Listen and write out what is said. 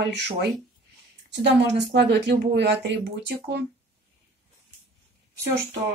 Большой. Сюда можно складывать любую атрибутику. Все, что